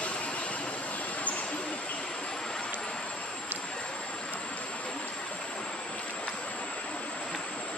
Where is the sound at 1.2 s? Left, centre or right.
Left.